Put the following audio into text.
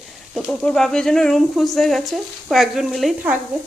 তো কোকোর বাবু এই জন্য রুম খুঁজতে গেছে, কয়েকজন মিলেই থাকবে।